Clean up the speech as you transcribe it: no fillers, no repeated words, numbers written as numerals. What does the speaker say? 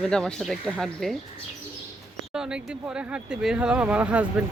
আমার সাথে একটু হাঁটবে। অনেকদিন পরে হাঁটতে বের হলাম আমার হাজবেন্ড।